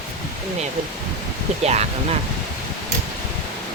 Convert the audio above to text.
คุณแม่เพิ่นคืออยากแล้วนะ